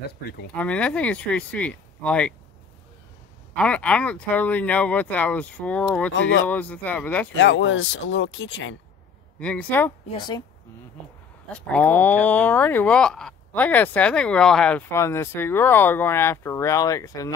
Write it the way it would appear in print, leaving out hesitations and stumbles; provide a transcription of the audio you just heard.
That's pretty cool. I mean, that thing is pretty sweet. Like, I don't totally know what that was for, or what the deal was with that, but that's really cool. That was a little keychain. You think so? Yeah, see? Mm-hmm. That's pretty cool. Alrighty, well, like I said, I think we all had fun this week. We were all going after relics and